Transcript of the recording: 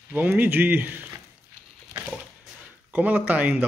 Vamos medir. Ó, como ela tá ainda